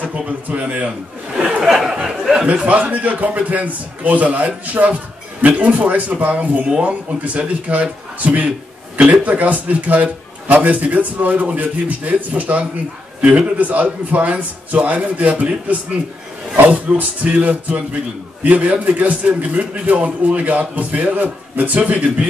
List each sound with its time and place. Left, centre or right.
0.0 s a man's voice: right
1.6 s speech: centre
2.4 s a man's voice: right